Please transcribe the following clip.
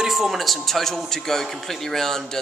34 minutes in total to go completely around.